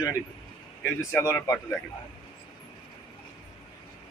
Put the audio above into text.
নেবেন। এই যে স্যালোয়ারের পার্টটা দেখেন।